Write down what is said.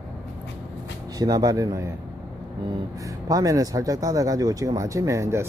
시나바리나에 밤에는 살짝 닫아 가지고 지금 아침에 이제.